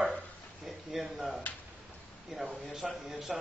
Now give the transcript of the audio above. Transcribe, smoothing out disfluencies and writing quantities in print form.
In